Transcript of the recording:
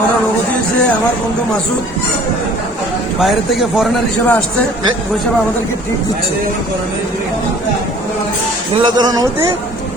আমার অনুভূতি হচ্ছে আমার বন্ধু মাসুদ বাইরে থেকে ফরেনার হিসেবে আসছে, ওই হিসেবে আমাদেরকে ট্রিট দিচ্ছে। তোর অনুভূতি?